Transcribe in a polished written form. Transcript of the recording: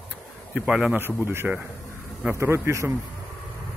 Типа а-ля наше будущее. На второй пишем.